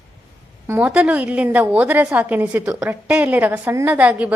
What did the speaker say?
ಮೊದಲು ಇಲ್ಲಿಂದ ಹೋದರೆ ಸಾಕೆನಿಸಿತು. ರಟ್ಟೆಯಲ್ಲಿ ಸಣ್ಣದಾಗಿ.